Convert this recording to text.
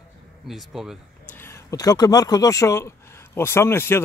niz pobeda. Od kako je Marko došao, 18-1.